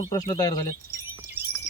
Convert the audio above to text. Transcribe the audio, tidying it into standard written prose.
प्रश्न तयार झाले.